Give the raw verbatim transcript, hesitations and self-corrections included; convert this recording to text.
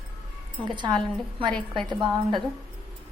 ఇంకా చాలండి, మరి ఎక్కువైతే బాగుండదు.